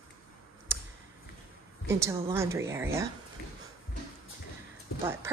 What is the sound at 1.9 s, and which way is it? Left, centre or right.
A woman's voice, centre.